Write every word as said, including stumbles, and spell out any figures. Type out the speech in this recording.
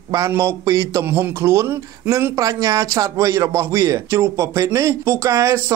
បានមកពីទំហំខ្លួននិងប្រាជ្ញាឆ្លាតវៃរបស់វា។ ជ្រូកប្រភេទនេះពូកែ។